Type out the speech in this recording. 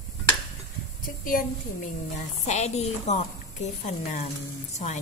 Trước tiên thì mình sẽ đi gọt cái phần xoài.